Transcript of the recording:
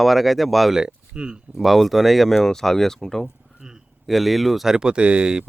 వరకు అయితే బావులే, బావులతోనే ఇక మేము సాగు చేసుకుంటాం. ఇక నీళ్ళు సరిపోతాయి.